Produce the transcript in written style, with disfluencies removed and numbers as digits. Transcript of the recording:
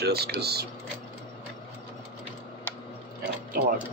Just because, you know, don't want to.